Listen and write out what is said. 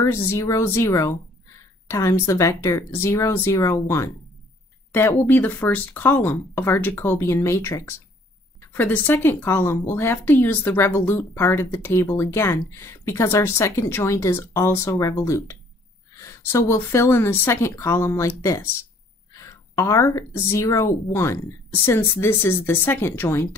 R00 times the vector 0, 0, 1. That will be the first column of our Jacobian matrix. For the second column, we'll have to use the revolute part of the table again because our second joint is also revolute. So we'll fill in the second column like this. R01, since this is the second joint,